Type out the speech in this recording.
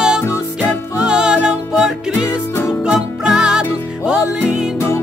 Todos que foram por Cristo comprados, o lindo.